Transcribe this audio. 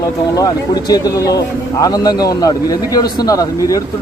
లోకంలో ఆయన కుడి చేతులలో ఆనందంగా ఉన్నాడు. మీరు ఎందుకు ఏడుస్తున్నారు? అసలు మీరు ఏడుస్తుంటే.